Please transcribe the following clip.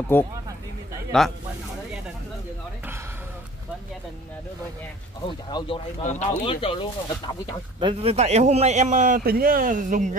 Cuộc. Đó. Bên gia đình đưa về nhà. Ôi trời ơi, vô đây mùi tỏi luôn rồi. Tại hôm nay em tính dùng.